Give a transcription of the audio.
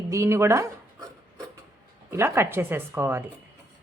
దీన్ని కూడా ఇలా కట్ చేసేసుకోవాలి.